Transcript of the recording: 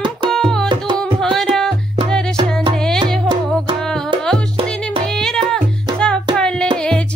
हमको तुम्हारा दर्शन होगा, उस दिन मेरा सफल।